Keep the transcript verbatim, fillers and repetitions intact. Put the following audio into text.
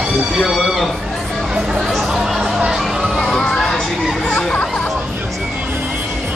Die vier Römer. Schicke Grüße.